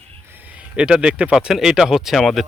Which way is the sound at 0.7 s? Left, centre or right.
Right.